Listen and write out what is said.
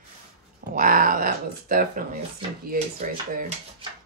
Wow, that was definitely a sneaky ace right there.